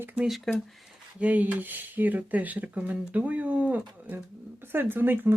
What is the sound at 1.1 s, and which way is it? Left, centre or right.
Speech, centre.